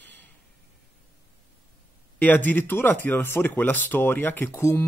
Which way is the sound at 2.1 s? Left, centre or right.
Left.